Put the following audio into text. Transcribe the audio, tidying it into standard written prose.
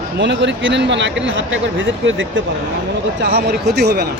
মনে করি কেনেন বা না কেনেন, হাটটা একবার ভিজিট করে দেখতে পারেন। আমার মনে করছে আহামরি ক্ষতি হবে না।